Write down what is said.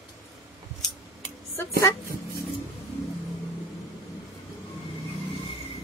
Xuất sắc.